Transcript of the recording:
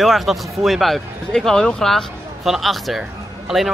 Heel erg dat gevoel in je buik. Dus ik wil heel graag van achter. Alleen er